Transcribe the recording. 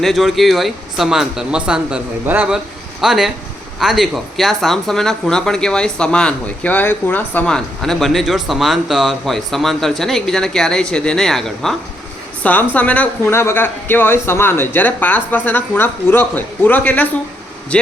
જોડ કેવી હોય? સમાંતર, મસાંતર હોય, બરાબર? અને આ દેખો કે આ સામ સામેના ખૂણા પણ કેવા હોય? સમાન હોય. કેવા હોય ખૂણા? સમાન. અને બંને જોડ સમાંતર હોય. સમાંતર છે ને, એકબીજાને ક્યારેય છેદે નહીં આગળ. હા, સામ સામેના ખૂણા બગા કેવા હોય? સમાન હોય. જ્યારે પાસ પાસેના ખૂણા પૂરક હોય. પૂરક એટલે શું? જે